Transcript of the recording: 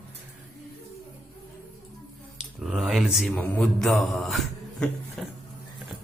రాయలసీమ ముద్ద.